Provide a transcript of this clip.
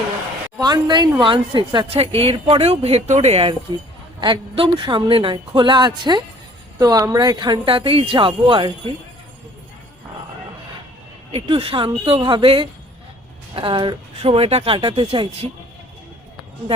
1916। আচ্ছা, এরপরেও ভেতরে আর কি, একদম সামনে নয়, খোলা আছে। তো আমরা এখানটাতেই যাব আর কি, একটু শান্তভাবে আর সময়টা কাটাতে চাইছি।